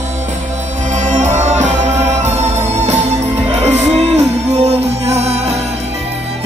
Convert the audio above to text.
A vergonha.